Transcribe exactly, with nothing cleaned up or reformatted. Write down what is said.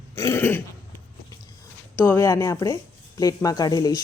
તો હવે આને આપણે પ્લેટમાં કાઢી લઈશું.